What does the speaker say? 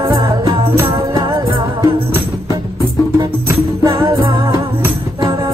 La la la la la. La la.